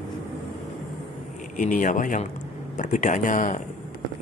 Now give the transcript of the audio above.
Ini apa yang perbedaannya.